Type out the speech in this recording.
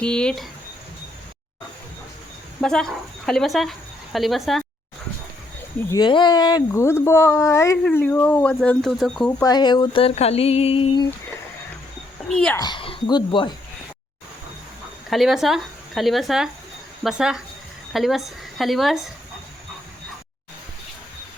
कीट. बसा खाली, बसा खाली, बसा. ये गुड बॉय लिओ, वजन तुझं खूप आहे, उतर खाली. या, गुड बॉय. खाली बसा, खाली बसा, बसा खाली, बस खाली, बस.